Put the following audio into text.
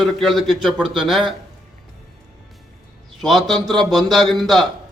ಕೇಳೋದಕ್ಕೆ ಇಚ್ಛೆ ಪಡ್ತೇನೆ. ಸ್ವಾತಂತ್ರ್ಯ ಬಂದಾಗಿನಿಂದ.